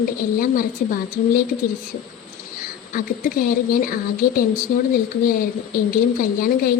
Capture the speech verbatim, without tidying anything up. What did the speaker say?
എല്ലാം മറച്ച് ബാത്റൂമിലേക്ക് തിരിച്ചു. അകത്ത് കയറി ഞാൻ ആകെ ടെൻഷനോട് നിൽക്കുകയായിരുന്നു. എങ്കിലും കല്യാണം കഴിഞ്ഞ.